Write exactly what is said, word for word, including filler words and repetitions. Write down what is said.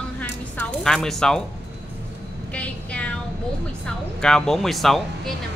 hai mươi sáu. hai mươi sáu. Cây cao bốn mươi sáu. Cao bốn mươi sáu. Cây nằm.